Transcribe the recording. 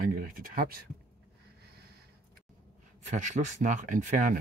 Eingerichtet habt. Verschluss nach Entfernen.